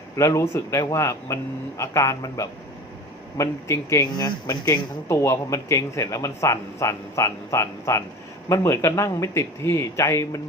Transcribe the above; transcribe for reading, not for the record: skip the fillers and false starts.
แล้วรู้สึกได้ว่ามันอาการมันแบบ มันเกร็งๆนะมันเกร็งทั้งตัวพอมันเกร็งเสร็จแล้วมันสั่นสั่นสั่นสั่นสั่นมันเหมือนกับนั่งไม่ติดที่ใจมัน